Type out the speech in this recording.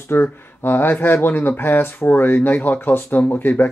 I've had one in the past for a Nighthawk Custom. Okay, back